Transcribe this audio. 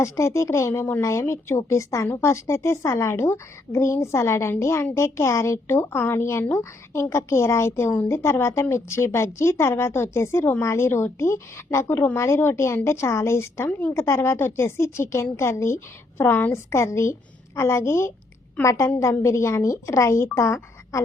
First అయితే ఇక్కడ ఏమేమి ఉన్నాయో మీకు చూపిస్తాను. ఫస్ట్ అయితే salad, green salad అండి. అంటే క్యారెట్, ఆనియన్, ఇంకా కీరా అయితే ఉంది. తర్వాత మిర్చి బజ్జీ, తర్వాత వచ్చేసి రుమాలి రోటీ. నాకు రుమాలి రోటీ అంటే చాలా ఇష్టం. ఇంకా తర్వాత వచ్చేసి chicken curry, prawns curry, అలాగే మటన్ దమ్ బిర్యానీ, రైతా.